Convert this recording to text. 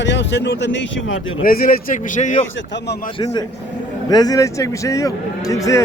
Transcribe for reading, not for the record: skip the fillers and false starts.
Ya senin orada ne işin var diyorlar. Rezil edecek bir şey yok. Neyse tamam hadi. Şimdi rezil edecek bir şey yok. Kimseye.